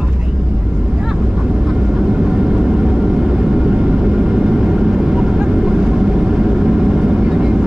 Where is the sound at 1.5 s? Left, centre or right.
Centre.